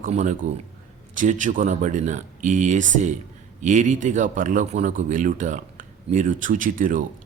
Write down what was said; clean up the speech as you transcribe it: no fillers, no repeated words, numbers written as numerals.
పరలోకమునకు చేర్చుకొనబడిన ఈ యేసే ఏ రీతిగా పరలోకమునకు వెళ్ళుట మీరు చూచితిరో.